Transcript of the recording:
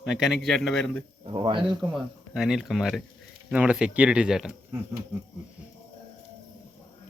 Mechanic ചേട്ടന്റെ പേരെന്ത്? അനിൽകുമാർ. അനിൽകുമാർ. ഇത് നമ്മുടെ സെക്യൂരിറ്റി ചേട്ടൻ.